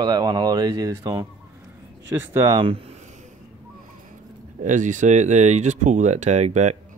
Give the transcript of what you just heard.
Got that one a lot easier this time. Just as you see it there, you just pull that tag back.